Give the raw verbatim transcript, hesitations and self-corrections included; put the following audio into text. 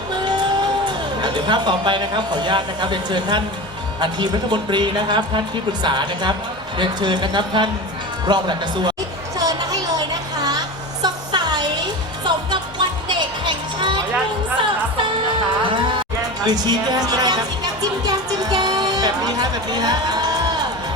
มือ เดี๋ยวภาพต่อไปนะครับขออนุญาตนะครับเรียนเชิญท่านอาทีมรัฐมนตรีนะครับ ท่านที่ปรึกษานะครับเรียนเชิญนะครับท่านรองปลัดกระทรวง เชิญได้เลยนะคะ สดใส สมกับวันเด็กแห่งชาติหนึ่งสองสาม หรือชี้แก้มก็ได้ครับ ชี้แก้มจิ้มแก้มจิ้มแก้ม แบบนี้ฮะแบบนี้ฮะ เออ